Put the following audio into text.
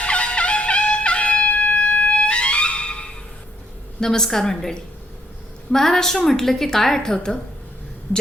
नमस्कार मंडळी. महाराष्ट्र म्हटलं की काय आठवतं?